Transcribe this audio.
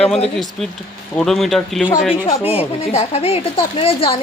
এর মধ্যে কি speed, odometer, kilometre এগুলো শো হবে সবই এখানে কি? দেখাবে। এটা তো আপনারা জানেন।